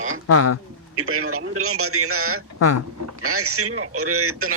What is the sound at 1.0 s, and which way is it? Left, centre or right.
A man's voice, right.